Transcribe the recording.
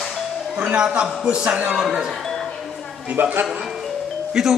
Ternyata besarnya luar biasa. Dibakar. Itu.